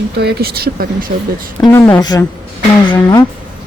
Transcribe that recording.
To jakiś trzypak musiał być. No może, no.